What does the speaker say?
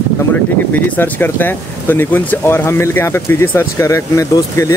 तो हम बोले ठीक है पीजी सर्च करते हैं। तो निकुंज और हम मिलकर यहाँ पे पीजी सर्च कर रहे हैं अपने दोस्त के लिए।